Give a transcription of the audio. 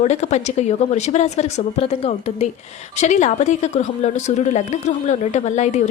షోడక పంచక యోగం వృషభ రాశి వారికి శుభప్రదంగా ఉంటుంది. శని లాభదాయక గృహంలోను సూర్యుడు లగ్న గృహంలో ఉండటం వల్ల ఇది.